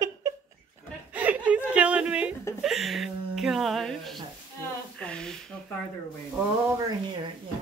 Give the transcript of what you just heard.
He's killing me. Gosh. Oh, funny. Go farther away. Over here, yeah.